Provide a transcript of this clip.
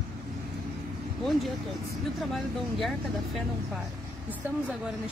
Bom dia a todos. E o trabalho da ONG Arca da Fé não para. Estamos agora.